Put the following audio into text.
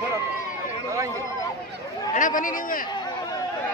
ಅಣ್ಣ ಬನ್ನಿ ನೀವು.